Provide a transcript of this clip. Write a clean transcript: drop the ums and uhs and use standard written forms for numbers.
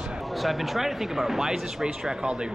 So I've been trying to think about it. Why is this racetrack called a